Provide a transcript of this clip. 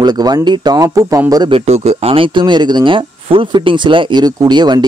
உங்களுக்கு வண்டி top, bumper, பெட்டூக்கு அனைத்துமே இருக்குதுங்க. ஃபுல் ஃபிட்டிங்ஸில் இருக்கக்கூடிய வண்டி.